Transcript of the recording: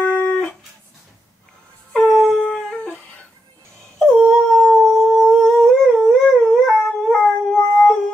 (no speech)